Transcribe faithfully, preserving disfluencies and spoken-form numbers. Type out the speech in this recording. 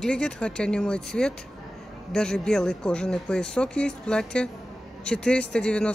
Выглядит, хотя не мой цвет. Даже белый кожаный поясок есть. Платье четыреста девяносто.